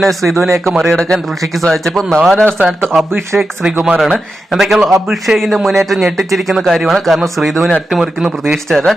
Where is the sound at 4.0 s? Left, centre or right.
Centre.